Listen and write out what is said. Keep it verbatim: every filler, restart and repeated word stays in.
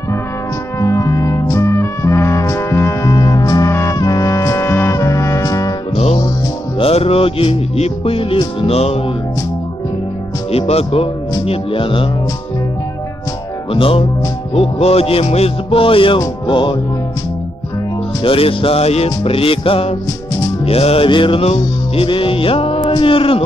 Вновь дороги и пыли зной, и покой не для нас. Вновь уходим из боя в бой, все решает приказ. Я вернусь к тебе, я вернусь.